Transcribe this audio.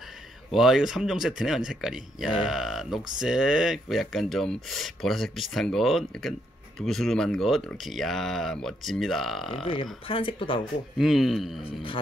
와, 이거 3종 세트네, 완전 색깔이. 야, 녹색, 그 약간 좀 보라색 비슷한 것, 약간 불그스름한 것, 이렇게. 야, 멋집니다. 이게 뭐 파란색도 나오고. 다.